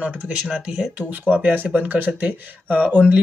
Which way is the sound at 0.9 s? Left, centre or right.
Right.